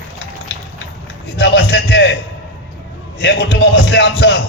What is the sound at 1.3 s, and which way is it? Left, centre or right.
Speech, left.